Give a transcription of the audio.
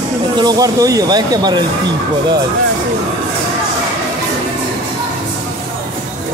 E te lo guardo io, vai a chiamare il tipo, dai. Sì.